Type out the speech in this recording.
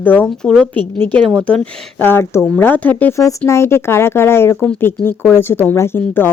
একদম পুরো পিকনিকের মতন। আর তোমরাও 31st নাইটে কারা কারা এরকম পিকনিক করেছো তোমরা কিন্তু।